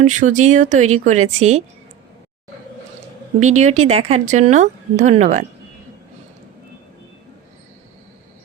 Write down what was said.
সুজিও তৈরি করেছি। ভিডিওটি দেখার জন্য ধন্যবাদ।